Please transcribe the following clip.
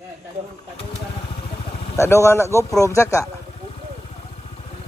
Tak ada orang nak GoPro bercakap.